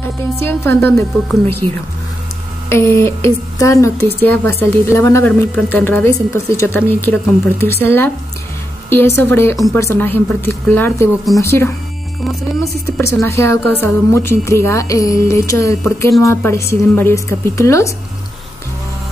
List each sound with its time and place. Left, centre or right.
0.5 s a woman's voice: centre
1.6 s a woman's voice: centre
2.7 s a woman's voice: centre
12.8 s a woman's voice: centre